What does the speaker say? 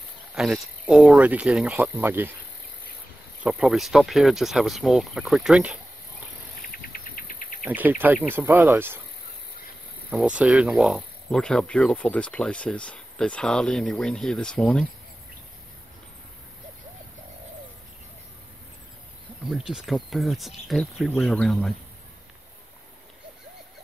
And it's already getting hot and muggy. So I'll probably stop here and just have a quick drink and keep taking some photos. And we'll see you in a while. Look how beautiful this place is. There's hardly any wind here this morning. And we've just got birds everywhere around me.